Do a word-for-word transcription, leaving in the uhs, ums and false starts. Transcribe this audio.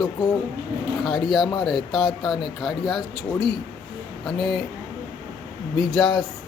લોકો ખાડિયામાં રહેતા હતા અને ખાડિયા છોડી અને બીજા.